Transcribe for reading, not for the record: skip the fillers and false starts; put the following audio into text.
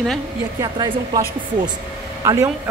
Né? E aqui atrás é um plástico fosco. Ali é